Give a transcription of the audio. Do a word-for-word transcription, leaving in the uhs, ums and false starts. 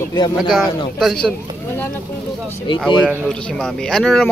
Naga, Tanso, Wala na pong luto si Ah, wala nang luto si Mami. Ano naman?